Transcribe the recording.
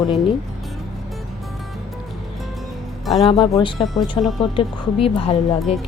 করে নিই। আর আমার পরিষ্কার পরিচ্ছন্ন করতে খুবই ভালো লাগে।